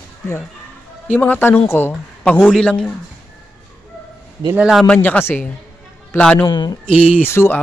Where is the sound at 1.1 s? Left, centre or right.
Left.